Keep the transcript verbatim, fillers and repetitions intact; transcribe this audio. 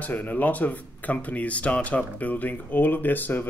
A lot of companies start up building all of their server